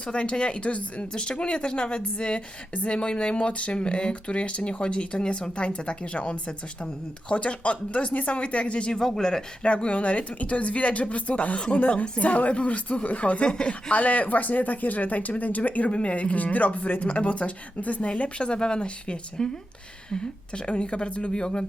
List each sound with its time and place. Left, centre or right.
0.0 s speech: left
1.1 s speech: left
8.9 s speech: centre
9.6 s speech: left
11.8 s speech: left
13.5 s speech: left
13.9 s speech: left
15.9 s speech: left
18.0 s speech: left